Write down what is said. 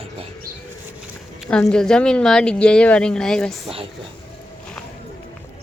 આમ જો જમીનમાં અડી ગયા એવા રીંગણા આવ્યા છે.